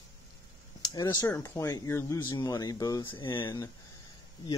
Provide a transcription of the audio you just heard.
At a certain point, you're losing money both in,